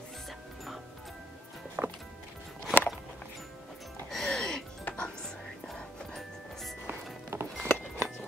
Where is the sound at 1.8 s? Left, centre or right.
Right.